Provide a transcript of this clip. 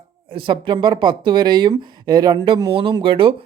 September 10 വരെയും 2ഉം 3ഉം ഗഡു.